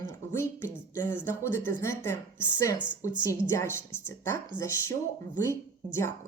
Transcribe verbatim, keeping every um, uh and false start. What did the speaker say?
Ви під, е, знаходите, знаєте, сенс у цій вдячності, так? За що ви дякуєте.